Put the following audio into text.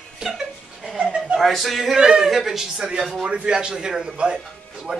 All right, so you hit her in the hip and she said the F word. What if you actually hit her in the butt? What?